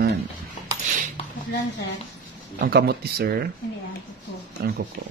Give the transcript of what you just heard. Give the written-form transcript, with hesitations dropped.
Yan. Sir. Ang kamot ni sir. Hindi, ang kuko. Ang kuko.